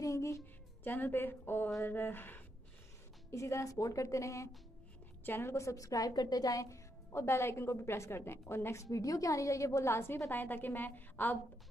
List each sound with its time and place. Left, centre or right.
0.0 s music: left
0.8 s a woman's voice: left
3.3 s a woman's voice: left
5.2 s a woman's voice: left
8.9 s a woman's voice: left